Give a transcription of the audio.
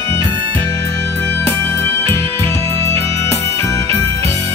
(no speech)